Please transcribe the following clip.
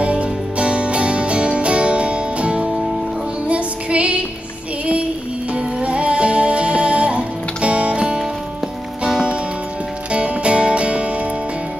On this crazy ride.